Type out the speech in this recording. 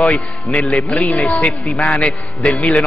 Nelle prime settimane del